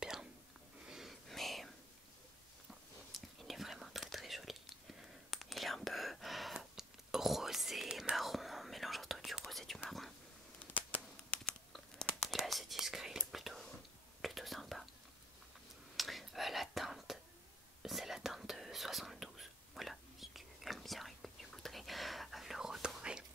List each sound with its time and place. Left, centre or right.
0.0 s whispering: centre
0.8 s wheeze: centre
1.3 s whispering: centre
2.7 s whispering: centre
10.7 s a sound: left
11.7 s whispering: centre
16.0 s whispering: centre